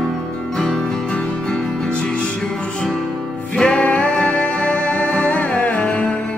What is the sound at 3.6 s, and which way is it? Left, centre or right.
Music, left.